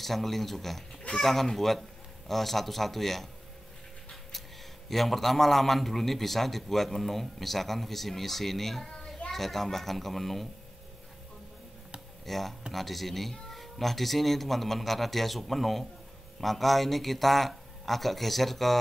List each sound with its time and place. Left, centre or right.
0.0 s a man's voice: centre
4.8 s a man's voice: centre
12.3 s a man's voice: centre